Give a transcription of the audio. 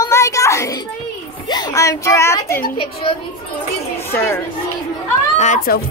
Oh my god! I'm trapped in. Picture of you, please? Sure. That's so.